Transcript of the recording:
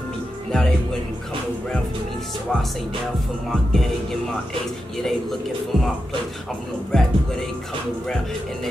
Me. Now they wouldn't come around for me, so I say down for my gang and my ace. Yeah, they looking for my place. I'm from the rack where they come around and they.